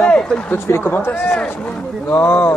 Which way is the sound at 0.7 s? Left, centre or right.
Left.